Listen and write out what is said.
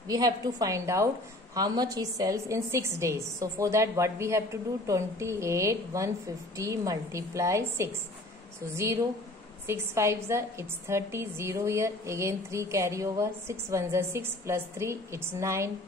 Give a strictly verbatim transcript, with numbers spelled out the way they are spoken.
We have to find out how much he sells in six days. So for that, what we have to do, twenty-eight one fifty multiply six. So zero, six fives are, it's thirty, zero here, again three carry over, six ones are six plus three, it's nine.